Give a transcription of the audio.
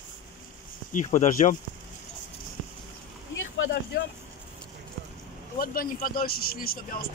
Их подождем. Их подождем. Вот бы они подольше шли, чтобы я успел.